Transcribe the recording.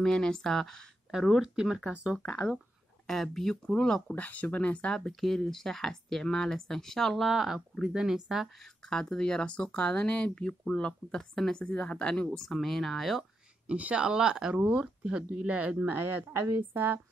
Sameynaysaa aroortii markaa soo kacdo, biyo kulula ku dhex shubanaysaa bakeeriga shaaxa isticmaalaysaa, insha Allah. Aa ku ridanaysaa qaadada yaraa soo qaadane, biyo kulula ku darsanaysa, sida hadda aniga u sameynaayo, insha Allah. Aroortii hadduu Ilaahay idma ayaad cabaysaa.